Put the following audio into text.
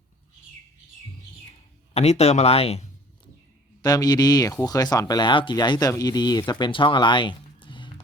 อันนี้เติมอะไร เติม ed ครูเคยสอนไปแล้วกริยาที่เติม ed จะเป็นช่องอะไร